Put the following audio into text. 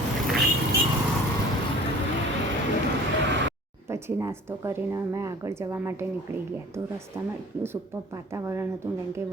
પછી નાસ્તો કરીને અમે આગળ જવા માટે નીકળી ગયા. તો રસ્તામાં એટલું સુપર વાતાવરણ હતું, કેમ કે.